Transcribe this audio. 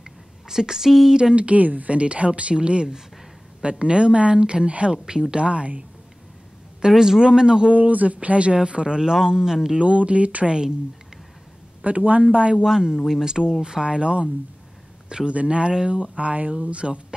Succeed and give, and it helps you live, but no man can help you die. There is room in the halls of pleasure for a long and lordly train, but one by one we must all file on through the narrow aisles of